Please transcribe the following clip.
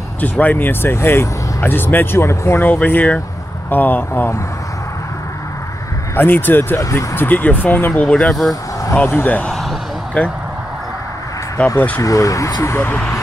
Just write me and say, hey, I just met you on the corner over here. I need to get your phone number or whatever. I'll do that. Okay? God bless you, William. You too, brother.